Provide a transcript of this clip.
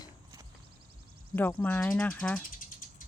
ดอกไม้นะคะ